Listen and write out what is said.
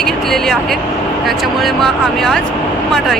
घेतलेली आहे, त्याच्यामुळे मग आम्ही आज उपमा ट्राय.